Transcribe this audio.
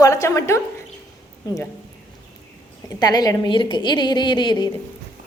குலைச்சா மட்டும் இங்கே தலையில் இடமே இருக்கு. இரு இரு இரு இரு இரு.